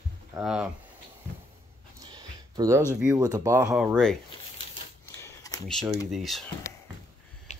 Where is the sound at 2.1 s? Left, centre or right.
Centre.